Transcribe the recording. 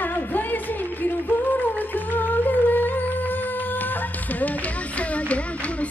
淡い蜃気楼の向こう側。騒げ騒げこの。